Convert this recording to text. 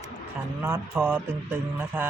ขันน็อตพอตึงๆ นะคะ